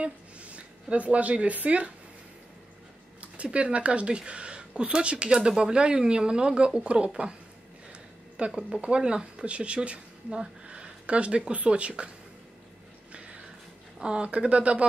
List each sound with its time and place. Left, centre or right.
0.0 s speech: right
3.2 s speech: right
8.5 s speech: right
10.7 s a sound: right
11.5 s speech: right
13.9 s speech: right